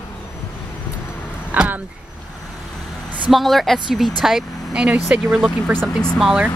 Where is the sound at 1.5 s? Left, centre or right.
Centre.